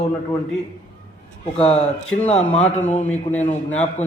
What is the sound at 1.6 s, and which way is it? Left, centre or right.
A man's voice, left.